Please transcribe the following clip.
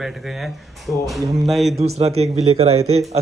बैठ गए हैं। तो हम ना ये दूसरा केक भी लेकर आए थे।